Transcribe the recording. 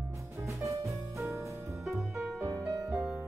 (no speech)